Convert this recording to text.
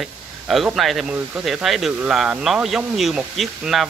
Ở góc này thì mọi người có thể thấy được là nó giống như một chiếc.